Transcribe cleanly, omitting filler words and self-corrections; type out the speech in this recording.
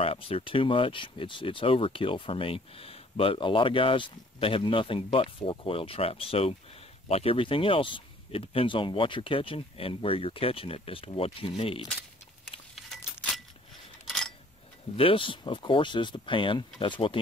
Traps. They're too much. It's overkill for me. But a lot of guys, they have nothing but 4-coil traps. So, like everything else, it depends on what you're catching and where you're catching it as to what you need. This, of course, is the pan. That's what the